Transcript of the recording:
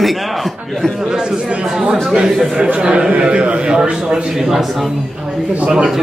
Now, this is the important thing.